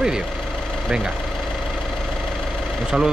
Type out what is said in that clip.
Vídeo. Venga. Un saludo.